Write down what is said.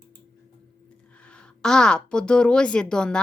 А по дорозі до